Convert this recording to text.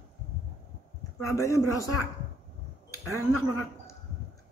Ladanya berasa enak banget.